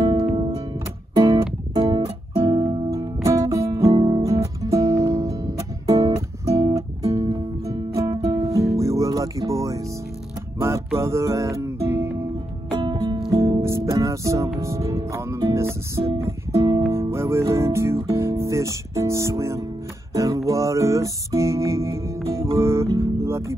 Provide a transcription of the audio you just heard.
We were lucky boys, my brother and me. We spent our summers on the Mississippi, where we learned to fish and swim and water ski. We were lucky.